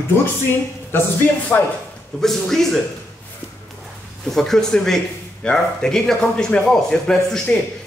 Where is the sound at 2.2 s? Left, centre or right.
Centre.